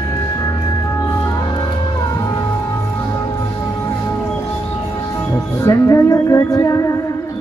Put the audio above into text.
想要有个家。